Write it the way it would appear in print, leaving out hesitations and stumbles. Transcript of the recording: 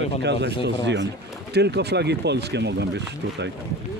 Kazać to zdjąć. Tylko flagi polskie mogą być tutaj.